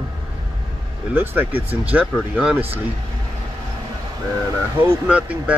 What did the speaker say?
It looks like it's in jeopardy, honestly. And I hope nothing bad.